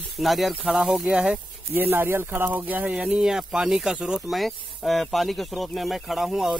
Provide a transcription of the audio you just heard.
नारियल खड़ा हो गया है, ये नारियल खड़ा हो गया है, यानी यह पानी का स्रोत में, पानी के स्रोत में मैं खड़ा हूँ। और।